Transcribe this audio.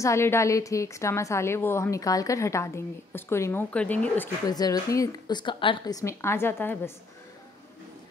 मसाले डाले थे एक्स्ट्रा मसाले, वो हम निकाल कर हटा देंगे, उसको रिमूव कर देंगे, उसकी कोई ज़रूरत नहीं, उसका अर्क इसमें आ जाता है बस।